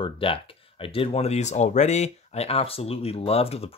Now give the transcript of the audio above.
Deck. I did one of these already. I absolutely loved the